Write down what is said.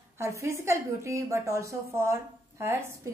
her physical beauty but also for her